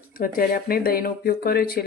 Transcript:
તો અત્યારે આપણે દહીંનો ઉપયોગ કર્યો છે.